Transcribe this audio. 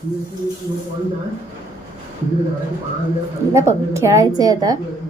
तिला बघ, खेळायचंय आता.